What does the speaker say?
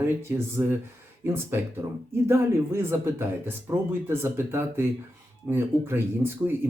З інспектором. І далі ви запитаєте, спробуйте запитати українською. І